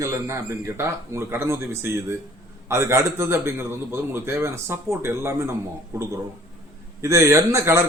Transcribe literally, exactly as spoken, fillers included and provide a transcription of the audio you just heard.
என்ன அப்படின்னு கேட்டால் உங்களுக்கு கடன் உதவி செய்யுது. அதுக்கு அடுத்தது அப்படிங்கிறது வந்து பார்த்தீங்கன்னா உங்களுக்கு தேவையான சப்போர்ட் எல்லாமே நம்ம கொடுக்குறோம். இதை என்ன கலர்?